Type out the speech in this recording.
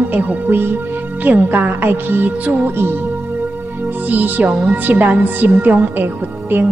的佛规，更加爱去注意，时常拭咱心中的佛灯。